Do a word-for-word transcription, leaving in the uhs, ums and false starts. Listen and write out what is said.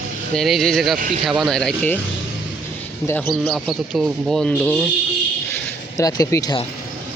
এই যে জায়গা পিঠা বানায় রাইতে, এখন আপাতত বন্ধ রাতে পিঠা।